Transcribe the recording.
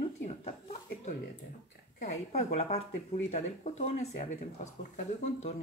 Minutino, tappa e togliete. Ok. Poi con la parte pulita del cotone, se avete un po' sporcato i contorni,